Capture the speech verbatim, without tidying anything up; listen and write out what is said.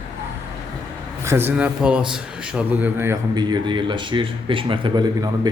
Xəzinə Palas Şadlıq evinə yaxın bir yerdə yerləşir. beş mərtəbəli binanın.